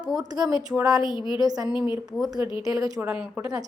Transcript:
పూర్తిగా మీరు చూడాలి, ఈ వీడియోస్ అన్నీ మీరు పూర్తిగా డీటెయిల్గా చూడాలనుకుంటే నా